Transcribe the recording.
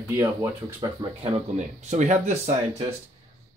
Idea of what to expect from a chemical name. So we have this scientist,